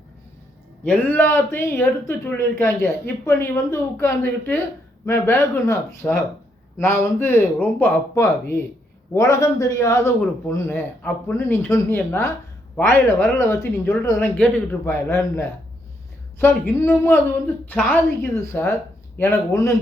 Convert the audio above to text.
எல்லாத்தையும் எடுத்து சொல்லியிருக்காங்க. இப்போ நீ வந்து உட்காந்துக்கிட்டு மே பேகுனா சார், நான் வந்து ரொம்ப அப்பாவி, உலகம் தெரியாத ஒரு பொண்ணு அப்படின்னு நீ சொன்னீங்கன்னா வாயில் வரலை வச்சு நீ சொல்கிறதெல்லாம் கேட்டுக்கிட்டு இருப்பாயில்ல. சார் இன்னமும் அது வந்து சாதிக்குது சார். எனக்கு ஒன்றும்.